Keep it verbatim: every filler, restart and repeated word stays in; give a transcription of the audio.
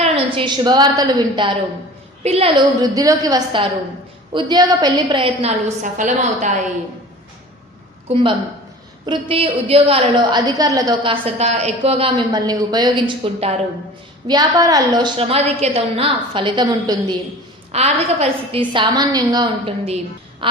నుంచి శుభవార్తలు వింటారు. పిల్లలు వృద్ధిలోకి వస్తారు. ఉద్యోగ, పెళ్లి ప్రయత్నాలు సఫలమవుతాయి. కుంభం: వృత్తి ఉద్యోగాలలో అధికారులతో కాస్త ఎక్కువగా మిమ్మల్ని ఉపయోగించుకుంటారు. వ్యాపారాల్లో శ్రమాధిక్యత ఉన్న ఫలితం ఉంటుంది. ఆర్థిక పరిస్థితి సామాన్యంగా ఉంటుంది.